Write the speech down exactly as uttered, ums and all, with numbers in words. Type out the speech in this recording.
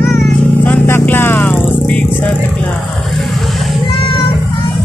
Santa Claus, big Santa Claus.